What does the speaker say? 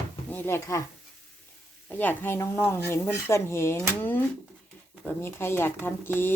นี่แหละค่ะ ก็อยากให้น้องๆเห็นเพื่อนๆเห็น เผื่อมีใครอยากทำกิ